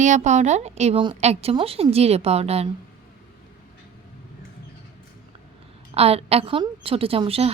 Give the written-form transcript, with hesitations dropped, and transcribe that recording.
ধনিয়া পাউডার এবং 1 চামচ জিরে পাউডার। আর এখন ছোটো চামচের।